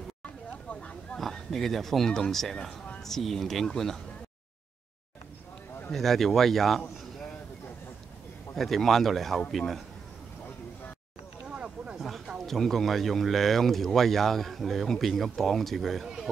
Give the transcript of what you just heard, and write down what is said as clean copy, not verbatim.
啊，呢個就係風動石啊，自然景觀啊。你睇條威也，一直掹到嚟後邊啊！總共係用兩條威也，兩邊咁綁住佢。